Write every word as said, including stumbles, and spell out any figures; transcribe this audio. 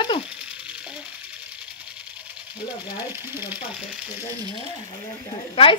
तू। Hello guys, मेरा पास है। गाइस।